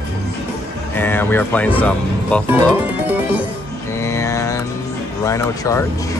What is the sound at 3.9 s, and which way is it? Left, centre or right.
Mantra, centre.